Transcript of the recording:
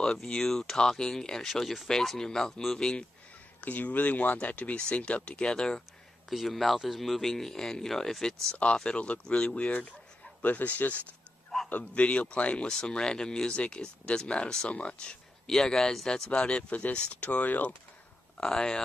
Of you talking and it shows your face and your mouth moving, because you really want that to be synced up together, because your mouth is moving, and you know, if it's off it'll look really weird. But if it's just a video playing with some random music, it doesn't matter so much. Yeah guys, that's about it for this tutorial. I